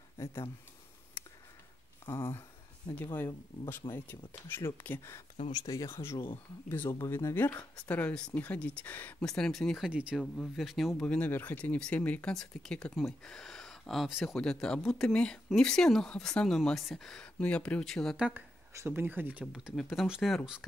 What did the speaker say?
Это надеваю эти вот шлепки, потому что я хожу без обуви наверх, стараюсь не ходить. Мы стараемся не ходить в верхней обуви наверх, хотя не все американцы такие, как мы. Все ходят обутыми. Не все, но в основной массе. Но я приучила так, чтобы не ходить обутыми, потому что я русская.